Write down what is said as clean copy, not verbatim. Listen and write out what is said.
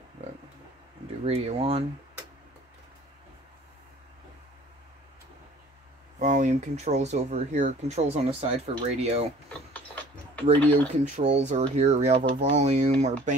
But do radio on. Volume controls over here. Controls on the side for radio. Radio controls are here. We have our volume, our